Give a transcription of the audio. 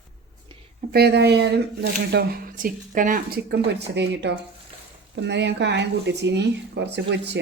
അപ്പോൾ ഏതായാലും ഇതൊക്കെ കേട്ടോ, ചിക്കൻ പൊരിച്ചത് കഴിഞ്ഞിട്ടോ. അപ്പം എന്നാലും ഞാൻ കായം കൂട്ടിച്ചിനി കുറച്ച് പൊരിച്ച്.